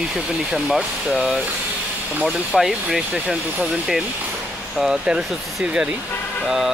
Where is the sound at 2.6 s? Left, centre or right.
Centre.